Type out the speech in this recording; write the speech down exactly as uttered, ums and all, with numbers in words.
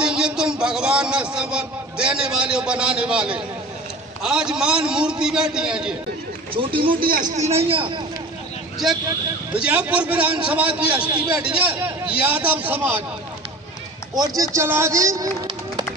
ये तुम भगवान न सब देने वाले और बनाने वाले। आज मान मूर्ति बैठी है जी, छोटी मोटी हस्ती नहीं है। ये विजयपुर विधानसभा की हस्ती बैठी है, यादव समाज। और ये चला दी।